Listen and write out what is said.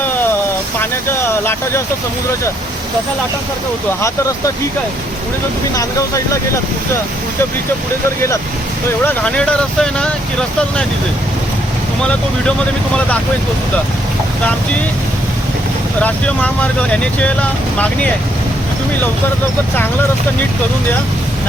पाण्याच्या लाटा ज्या असतात समुद्राच्या, तशा लाटांसारखा होतो. हा तर रस्ता ठीक आहे. पुढे जर तुम्ही नांदगाव साईडला गेलात, पुढच्या पुढच्या ब्रिजच्या पुढे जर गेलात तर एवढा घाणेरडा रस्ता आहे ना की रस्ताच नाही तिथे. तुम्हाला तो व्हिडिओमध्ये मी तुम्हाला दाखवेन तो सुद्धा. तर आमची राष्ट्रीय महामार्ग NHAला मागणी आहे की तुम्ही लवकरात लवकर चांगला रस्ता नीट करून द्या.